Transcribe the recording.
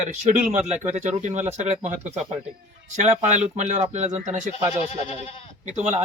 शेड्यूलमधला किंवा त्याच्या रुटीनमधला सगळ्यात महत्त्वाचा पार्ट आहे. शेळ्या पाळायला म्हणल्यावर आपल्याला जंतनाशक पाजावंच लागणार आहे. मी तुम्हाला.